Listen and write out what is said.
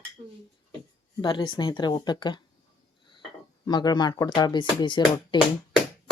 ಬರ್ರಿ ಸ್ನೇಹಿತರೆ ಊಟಕ್ಕೆ. ಮಗಳು ಮಾಡ್ಕೊಡ್ತಾಳೆ ಬಿಸಿ ಬಿಸಿ ರೊಟ್ಟಿ.